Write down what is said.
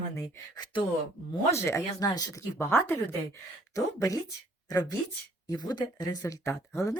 Хто може, а я знаю, що таких багато людей, то беріть, робіть, і буде результат. Головне.